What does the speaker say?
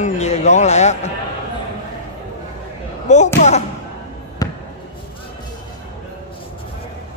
Gọn lẹ. 4-3.